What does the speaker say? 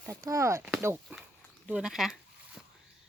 แต่ก็ดก ดูนะคะ